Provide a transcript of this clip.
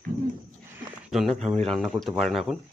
জন্য ফ্যামিলি রান্না করতে পারে না এখন।